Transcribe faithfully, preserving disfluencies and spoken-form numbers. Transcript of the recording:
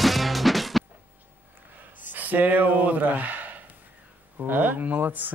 Стереоутро. О, молодцы.